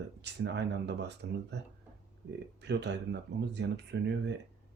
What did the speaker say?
İkisini aynı anda bastığımızda pilot aydınlatmamız yanıp sönüyor ve